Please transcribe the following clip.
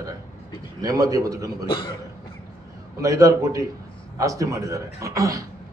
ನೆಮ್ಮದಿಯ ಬದುಕನ್ನು ಬದುಕಿದ್ದಾರೆ. ಒಂದು 5-6 ಕೋಟಿ ಆಸ್ತಿ ಮಾಡಿದ್ದಾರೆ.